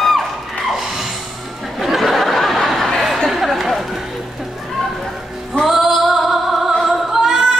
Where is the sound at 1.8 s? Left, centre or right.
Centre.